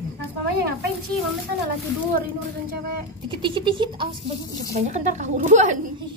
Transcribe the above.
Mas mamanya ngapain sih? Mama sana lah tidur, ini urusan cewek. Dikit, dikit, dikit. Awas kebanyakan. Kebanyakan ntar kahuruan.